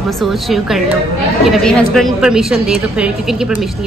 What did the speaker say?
मैं सोच रही हूँ कर लूँ कि अभी हस्बैंड परमिशन दे तो फिर, क्योंकि इनकी परमिशन।